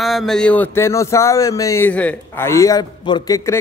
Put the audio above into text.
Ah, me dijo, usted no sabe, me dice, ahí, ¿por qué cree